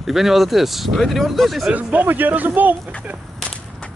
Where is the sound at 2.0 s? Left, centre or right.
Right.